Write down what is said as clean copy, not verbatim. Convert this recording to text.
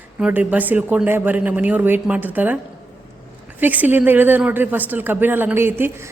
ನೋಡ್ರಿ, ಬಸ್ ಇಳ್ಕೊಂಡೆ ಬರ್ರಿ, ನಮ್ಮ ಮನೆಯವ್ರು ವೇಟ್ ಮಾಡ್ತಿರ್ತಾರೆ. ಫಿಕ್ಸ್ ಇಲ್ಲಿಂದ ಇಳಿದೆ ನೋಡ್ರಿ, ಫಸ್ಟ್ ಅಲ್ಲಿ ಕಬ್ಬಿನ ಅಂಗಡಿ ಐತಿ.